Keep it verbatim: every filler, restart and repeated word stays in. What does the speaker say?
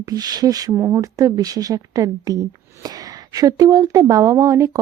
বিশেষ মুহূর্ত, বিশেষ একটা দিন। সত্যি বলতে বাবা মা অনেক।